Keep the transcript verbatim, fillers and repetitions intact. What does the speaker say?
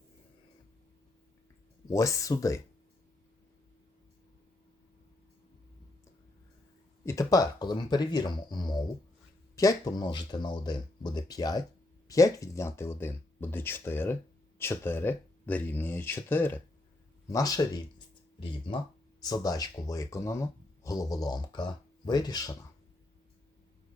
Ось сюди. І тепер, коли ми перевіримо умову, п'ять помножити на один буде п'ять, п'ять відняти один буде чотири, чотири дорівнює чотири. Наша рівність рівна, задачку виконано, головоломка вирішена.